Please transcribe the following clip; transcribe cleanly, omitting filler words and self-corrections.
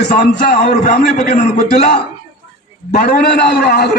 ಸಂಸ ಅವ್ರ ಫ್ಯಾಮಿಲಿ ಬಗ್ಗೆ ನನಗೆ ಗೊತ್ತಿಲ್ಲ. ಬಡವನೇನಾದ್ರೂ ಆದ್ರೆ.